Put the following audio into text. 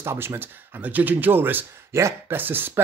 Establishment and the judge and jurors, yeah, best suspend.